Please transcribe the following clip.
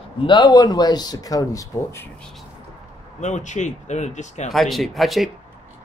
No one wears Saucony sports shoes. They were cheap. They were in a discount. How cheap? How cheap?